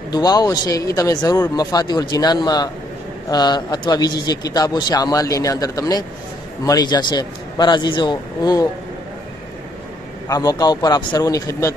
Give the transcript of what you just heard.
દુઆઓ છે એ તમે જરૂર મફાતિહુલ જિનાનમાં અથવા બીજી જે કિતાબો છે અમાલની, એની અંદર તમને મળી જશે. મારા અઝીઝો, હું આ મોકા ઉપર આપ સર્વની ખિદમત.